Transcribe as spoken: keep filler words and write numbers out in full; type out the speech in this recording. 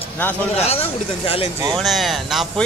நான் சொல்றேன். நான் தான் கொடுத்தேன் சேலஞ்சு. மவனே, நான் போய்.